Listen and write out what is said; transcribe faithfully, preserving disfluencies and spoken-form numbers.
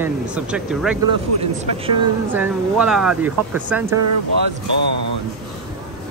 Subject to regular food inspections, and voila, the hawker center was born.